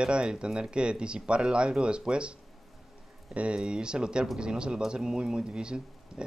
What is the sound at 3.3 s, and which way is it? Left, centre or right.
Speech, right.